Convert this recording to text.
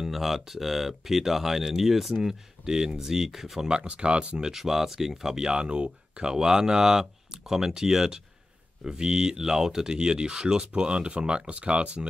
Hat Peter Heine Nielsen den Sieg von Magnus Carlsen mit Schwarz gegen Fabiano Caruana kommentiert. Wie lautete hier die Schlusspointe von Magnus Carlsen?